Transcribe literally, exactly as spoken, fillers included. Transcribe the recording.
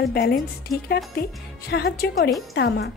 Balance ঠিক রাখতে সাহায্য করে তামা।